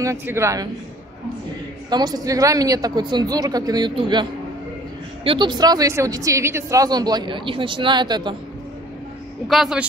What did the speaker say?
На Телеграме. Потому что в Телеграме нет такой цензуры, как и на Ютубе. Ютуб сразу, если у детей видит, сразу он их начинает это указывать.